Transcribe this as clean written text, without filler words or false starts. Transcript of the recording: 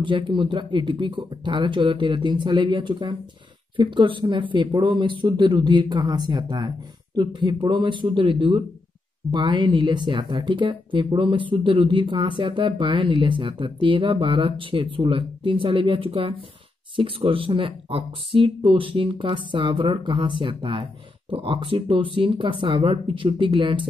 ऊर्जा की मुद्रा एटीपी को 18 14 13 3 साल भी आ चुका है। फिफ्थ क्वेश्चन है, फेफड़ों में शुद्ध रुधिर कहाँ से आता है? तो फेफड़ों में शुद्ध रुधिर बाएं नीले से आता है। ठीक है, फेफड़ों में शुद्ध रुधिर कहाँ से आता है? बाएं नीले से आता है। 13 12 6 16 3 साल भी आ चुका है। सिक्स क्वेश्चन है, ऑक्सीटोसिन का सावरण कहाँ से आता है? तो ऑक्सीटोसिन का सावरण पिट्यूटरी ग्लैंड से।